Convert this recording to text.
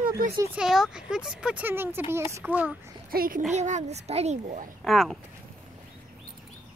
A bushy tail. You're just pretending to be a squirrel so you can be around this bunny boy. Oh.